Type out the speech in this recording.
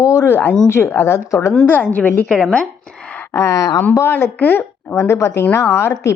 5, அதாவது தொடர்ந்து 5 வெள்ளிக்கிழமை அம்பாளுக்கு வந்து பார்த்திங்கன்னா ஆரத்தி.